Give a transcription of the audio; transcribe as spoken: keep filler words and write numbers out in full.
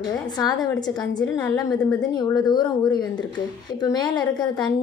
சாதம் வடித்த கஞ்சியில் நல்லா மெது மெதுன்னு எவ்வளோ தூரம் ஊறி வந்திருக்கு. இப்போ மேலே இருக்கிற தண்ணி.